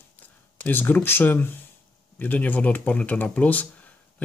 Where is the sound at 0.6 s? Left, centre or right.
Left.